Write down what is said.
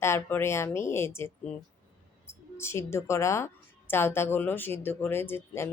তারপরে আমি এই যে সিদ্ধ করা চালতাগুলো সিদ্ধ করে যে আমি।